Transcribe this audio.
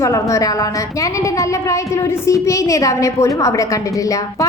വളർന്ന ഒരാളാണ്. ഞാൻ എന്റെ നല്ല പ്രായത്തിൽ ഒരു CPI നേതാവിനെ പോലും അവിടെ കണ്ടിട്ടില്ല.